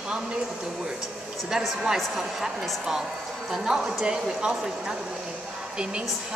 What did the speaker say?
Harmony of the world. So that is why it's called happiness bowl. But nowadays we offer another meaning. It means.